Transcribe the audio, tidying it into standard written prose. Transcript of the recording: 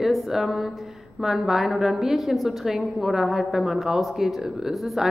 Ist, mal einen Wein oder ein Bierchen zu trinken oder halt, wenn man rausgeht, es ist